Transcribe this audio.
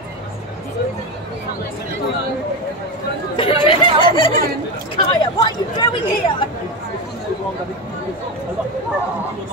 Kaya, what are you doing here?